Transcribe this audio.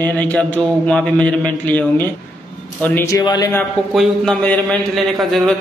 नहीं कि आप जो वहाँ पे मेजरमेंट लिए होंगे। और नीचे वाले में आपको कोई उतना मेजरमेंट लेने का ज़रूरत।